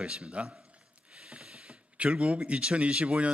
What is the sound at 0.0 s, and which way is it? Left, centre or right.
A man's voice, right.